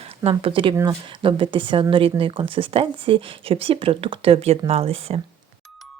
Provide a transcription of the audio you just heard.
Нам потрібно добитися однорідної консистенції, щоб всі продукти об'єдналися.